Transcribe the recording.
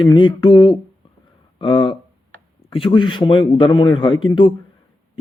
এমনি একটু কিছু কিছু সময় উদার মনের হয়, কিন্তু।